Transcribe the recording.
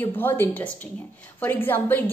ये बहुत इंटरेस्टिंग है। For example,